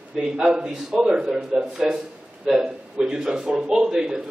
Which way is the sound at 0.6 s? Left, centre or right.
Centre.